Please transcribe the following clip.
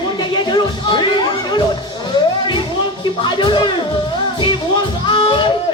ใจเย็นเดี๋ยวหลุดเอ้ยเดี๋ยวหลุด ที่พวงที่ผายเดี๋ยวหลุด ที่พวงเอ้ย